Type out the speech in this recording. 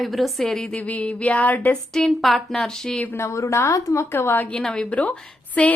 ಇಬ್ರು ಸೇರಿದೀವಿ. We are destined partnership. ನಾವು ಋಣಾತ್ಮಕವಾಗಿ ನಾವಿಬ್ರು.